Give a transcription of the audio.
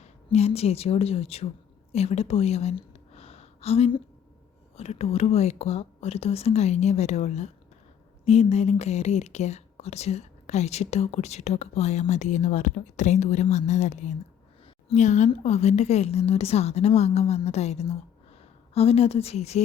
ഞാൻ ചേച്ചിയോട് ചോദിച്ചു, എവിടെ പോയി അവൻ? അവൻ ഒരു ടൂറ് പോയേക്കുവാ, ഒരു ദിവസം കഴിഞ്ഞേ വരുള്ളൂ. നീ എന്തായാലും കയറിയിരിക്കുക, കുറച്ച് കഴിച്ചിട്ടോ കുടിച്ചിട്ടോ ഒക്കെ പോയാൽ മതി എന്ന് പറഞ്ഞു. ഇത്രയും ദൂരം വന്നതല്ലേ എന്ന്. ഞാൻ അവന്റെ കയ്യിൽ നിന്നൊരു സാധനം വാങ്ങാൻ വന്നതായിരുന്നു. അവനത് ചേച്ചിയെ.